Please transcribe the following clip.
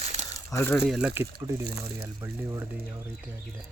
Already ಎಲ್ಲ ಕಿತ್ಬಿಟ್ಟಿದ್ದೀವಿ ನೋಡಿ, ಅಲ್ಲಿ ಬಳ್ಳಿ ಹೊಡೆದು ಯಾವ ರೀತಿ ಆಗಿದೆ.